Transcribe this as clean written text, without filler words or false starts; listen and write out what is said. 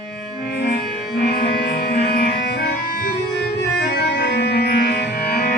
(no speech)